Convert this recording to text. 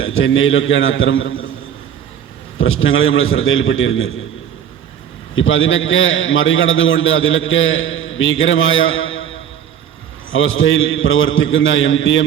ചെന്നൈയിലൊക്കെയാണ് അത്തരം പ്രശ്നങ്ങൾ നമ്മൾ ശ്രദ്ധയിൽപ്പെട്ടിരുന്നത്. ഇപ്പം അതിനൊക്കെ മറികടന്നുകൊണ്ട് അതിലൊക്കെ ഭീകരമായ അവസ്ഥയിൽ പ്രവർത്തിക്കുന്ന MDMA.